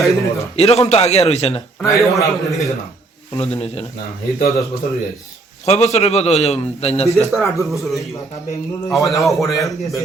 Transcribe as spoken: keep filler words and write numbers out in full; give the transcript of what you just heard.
এরকম তো আগে আর হইছে না? না, এরকম আর কোনোদিন হয়েছে না। কোনোদিন হইছে না। না, এই তো দশ বছর হয়ে যাচ্ছে। কয় বছর হইব তো তাই না? বিদেশ তার আট দশ বছর হয়ে যাব, আওয়া যাওয়া করে।